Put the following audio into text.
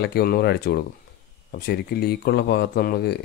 കലക്കി ഒന്നുകൂടെ അടിച്ചു കൊടുക്കും. അപ്പോൾ ശരിക്കും ലീക്കുള്ള ഭാഗത്ത് നമുക്ക്